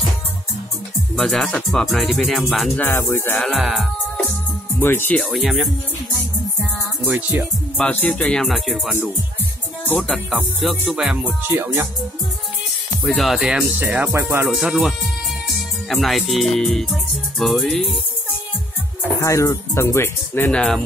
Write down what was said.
Và giá sản phẩm này thì bên em bán ra với giá là 10 triệu anh em nhé. 10 triệu, bao ship cho anh em nào chuyển khoản đủ. Cốt đặt cọc trước giúp em 1 triệu nhé. Bây giờ thì em sẽ quay qua nội thất luôn. Em này thì với hai tầng bể nên là.